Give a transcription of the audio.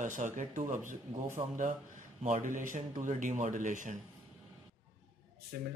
circuit to go from the modulation to the demodulation.